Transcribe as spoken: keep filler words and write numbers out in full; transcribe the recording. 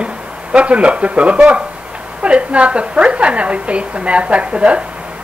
That's enough to fill a bus. But it's not the first time that we faced a mass exodus.